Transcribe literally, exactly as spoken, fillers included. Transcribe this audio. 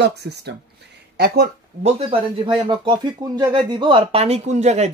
Lock system. এখন বলতে পারেন যে ভাই আমরা কফি কোন জায়গায় দিব আর পানি কোন জায়গায়।